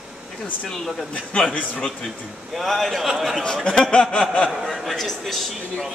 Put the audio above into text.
You can still look at them while it's rotating. Yeah, I know, I know. Okay. It's just this sheet.